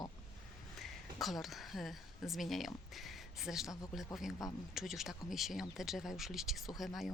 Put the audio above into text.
Kolor zmieniają. Zresztą w ogóle powiem Wam, czuć już taką jesienią, te drzewa już liście suche mają.